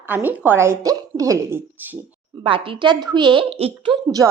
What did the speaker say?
আমি কড়াইতে ঢেলে দিচ্ছি। বাটিটা ধুয়ে একটু জল।